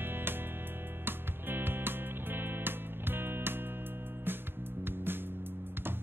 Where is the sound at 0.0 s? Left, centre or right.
Right.